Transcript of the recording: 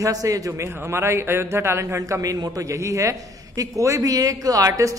से जो हमारा अयोध्या टैलेंट हंट का मेन मोटो यही है कि कोई भी एक आर्टिस्ट।